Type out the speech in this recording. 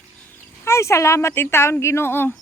Ay, salamat in taon Ginoo.